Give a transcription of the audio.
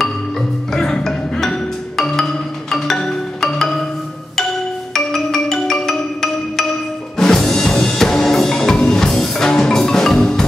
(no speech)